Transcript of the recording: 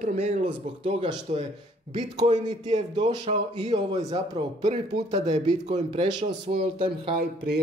Promijenilo zbog toga što je Bitcoin ETF došao i ovo je zapravo prvi puta da je Bitcoin prešao svoj all time high prije.